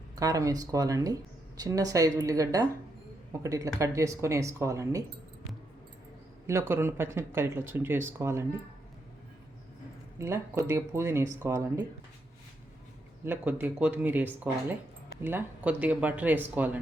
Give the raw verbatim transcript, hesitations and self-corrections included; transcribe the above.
కారం వేసుకోవాలండి. చిన్న సైజు ఉల్లిగడ్డ ఒకటి ఇట్లా కట్ చేసుకొని వేసుకోవాలండి. ఇలా ఒక రెండు పచ్చిమిరపకాయలు ఇట్లా చుంచి వేసుకోవాలండి. ఇలా కొద్దిగా పుదీనా వేసుకోవాలండి. ఇలా కొద్దిగా కొత్తిమీర వేసుకోవాలి. ఇలా కొద్దిగా బటర్ వేసుకోవాలండి.